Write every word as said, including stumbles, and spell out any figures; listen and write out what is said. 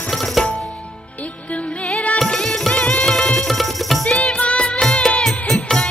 एक मेरा दिल। दीवाने।